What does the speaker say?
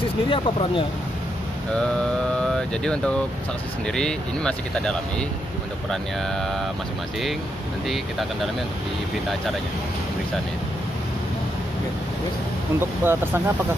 Sendiri apa perannya? Jadi untuk saksi sendiri ini masih kita dalami untuk perannya masing-masing. Nanti kita akan dalami untuk di berita acaranya, pemeriksaannya itu. Oke. Terus untuk tersangka apakah